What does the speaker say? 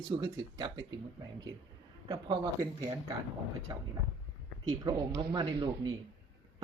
ซูคือถูกจับไปติดไม้กางเขนก็เพราะว่าเป็นแผนการของพระเจ้านี่แหละ ที่พระองค์ลงมาในโลกนี้